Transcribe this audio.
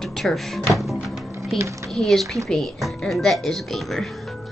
Turf. He is PP, and that is Gamer.